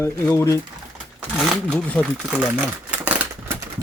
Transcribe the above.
이거 우리 무드 사진 찍으려면.